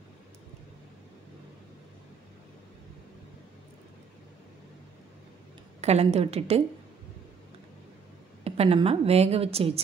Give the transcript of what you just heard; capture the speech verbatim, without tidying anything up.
கலந்து விட்டுட்டு இப்போ நம்ம வேக வச்சு வச்சு.